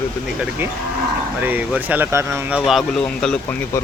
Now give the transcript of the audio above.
జరుగుతుంది ఇక్కడికి. మరి వర్షాల కారణంగా వాగులు వంకలు పొంగి.